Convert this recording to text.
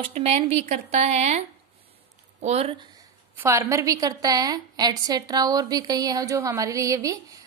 Postman भी करता है और फार्मर भी करता है, एटसेट्रा, और भी कई है जो हमारे लिए भी।